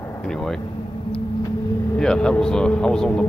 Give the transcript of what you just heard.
Anyway, yeah, that was I was on the